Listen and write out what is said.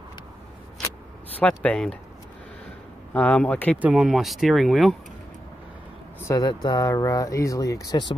Slap band. I keep them on my steering wheel so that they're easily accessible.